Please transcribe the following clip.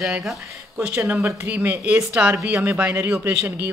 जाएगा। Question number 3 में ए star B हमें बाइनरी ऑपरेशन।